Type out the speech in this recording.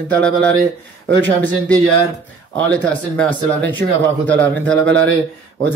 Tələbələri, ölkəmizin digər ali təhsil müəssisələrinin kimya fakültələrinin tələbələri, o